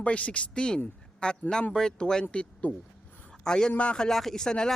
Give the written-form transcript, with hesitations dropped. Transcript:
Number 16 at number 22. Ayan mga kalaki, isa na lang.